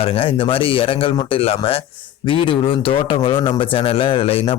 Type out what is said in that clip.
பாருங்க, இந்த மாதிரி இடங்கள் மட்டும் இல்லாமல் வீடுகளும் தோட்டங்களும் நம்ம சேனலில் லைனாக.